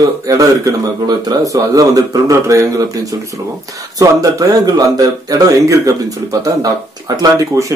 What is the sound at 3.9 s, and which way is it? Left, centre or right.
Speech, right.